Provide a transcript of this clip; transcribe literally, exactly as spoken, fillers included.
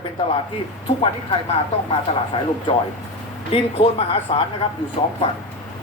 เป็นตลาดที่ทุกวันนี้ใครมาต้องมาตลาดสายลมจอย ดินโคลนมหาศาลนะครับอยู่สองฝั่ง